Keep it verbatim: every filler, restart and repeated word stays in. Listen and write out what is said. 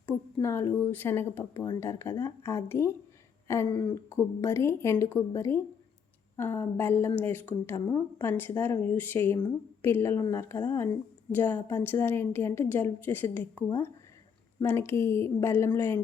పుట్నాలు, శనగపప్పు అంటారు కదా అది, అండ్ కొబ్బరి, ఎండు కొబ్బరి, బెల్లం వేసుకుంటాము. పంచదార యూస్ చేయము, పిల్లలు ఉన్నారు కదా. జ పంచదార ఏంటి అంటే జలుబు చేసేది ఎక్కువ మనకి. బెల్లంలో.